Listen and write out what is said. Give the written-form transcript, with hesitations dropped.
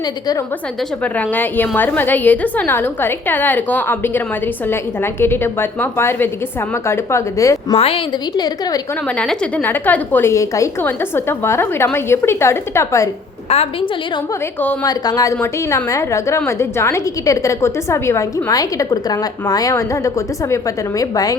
சொன்னதுக்கு ரொம்ப சந்தோஷப்படுறாங்க. என் மருமக எது சொன்னாலும் கரெக்டாக தான் இருக்கும் அப்படிங்கிற மாதிரி சொல்ல, இதெல்லாம் கேட்டுட்டு பத்மா பார்வதிக்கு செம்ம கடுப்பாகுது. மாயா இந்த வீட்டில் இருக்கிற வரைக்கும் நம்ம நினைச்சது நடக்காது போலயே, கைக்கு வந்த சொத்தை வர விடாம எப்படி தடுத்துட்டா பாரு அப்படின்னு சொல்லி ரொம்பவே கோவமா இருக்காங்க. அது மட்டும் இல்லாமல் ரகுராம் வந்து ஜானகி கிட்ட இருக்கிற கொத்து சாவியை வாங்கி மாயா கிட்ட கொடுக்குறாங்க. மாயா வந்து அந்த கொத்து சாவியை பார்த்தனுமே பயங்கர